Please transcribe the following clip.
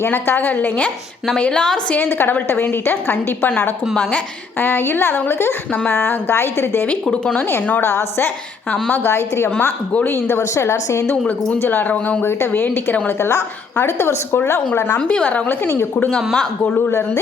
எனக்காக இல்லைங்க, நம்ம எல்லாரும் சேர்ந்து கடவுள்கிட்ட வேண்டிகிட்ட கண்டிப்பாக நடக்கும்பாங்க. இல்லாதவங்களுக்கு நம்ம காயத்ரி தேவி கொடுக்கணும்னு என்னோட ஆசை. அம்மா காயத்ரி அம்மா கொலு இந்த வருஷம் எல்லோரும் சேர்ந்து உங்களுக்கு ஊஞ்சல் ஆடுறவங்க, உங்ககிட்ட வேண்டிக்கிறவங்களுக்கெல்லாம் அடுத்த வருஷத்துக்குள்ளே உங்களை நம்பி வர்றவங்களுக்கு நீங்கள் கொடுங்க அம்மா கொலுலேருந்து.